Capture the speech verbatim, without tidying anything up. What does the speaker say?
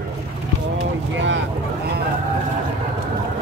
Oh iya.